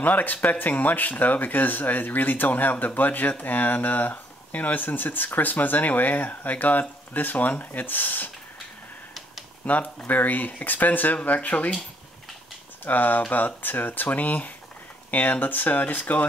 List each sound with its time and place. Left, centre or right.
0.0 s speech: left
9.6 s speech: left
12.8 s speech: left